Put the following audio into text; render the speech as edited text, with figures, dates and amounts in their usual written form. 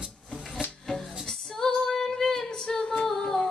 So invincible.